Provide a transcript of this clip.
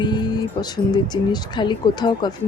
পছন্দের জিনিস, খালি কোথাও কফি।